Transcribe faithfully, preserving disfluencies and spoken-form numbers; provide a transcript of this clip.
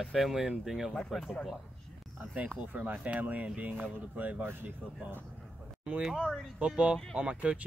My family and being able to play football. I'm thankful for my family and being able to play varsity football. Family, football, all my coaches.